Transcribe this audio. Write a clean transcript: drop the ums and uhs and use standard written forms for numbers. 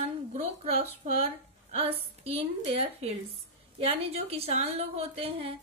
Grow crops for us in their fields. यानी जो किसान लोग होते हैं।